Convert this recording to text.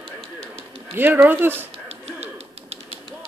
Get it, Arthas!